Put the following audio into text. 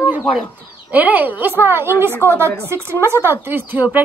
पऱ्यो। हेरे, यसमा इङ्ग्लिसको त 16मा छ त, त्यो थियो।